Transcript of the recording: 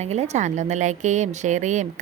ചാനലൊന്ന് ലൈക്ക് ചെയ്യുകയും ഷെയർ ചെയ്യുകയും.